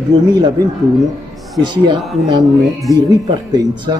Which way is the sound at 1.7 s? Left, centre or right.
Centre.